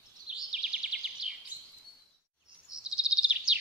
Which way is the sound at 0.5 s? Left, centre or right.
Centre.